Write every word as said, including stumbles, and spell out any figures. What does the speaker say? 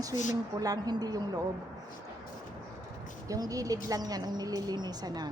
Swimming pool lang, hindi yung loob. Yung gilid lang yan ang nililinisan namin.